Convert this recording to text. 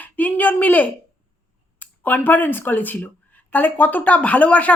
তিনজন মিলে কনফারেন্স কলে ছিল। তাহলে কতটা ভালোবাসা।